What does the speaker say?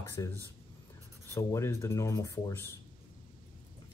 Boxes. So what is the normal force?